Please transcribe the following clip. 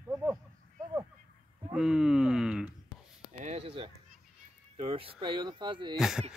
É, Josué. Torço pra eu não fazer, hein?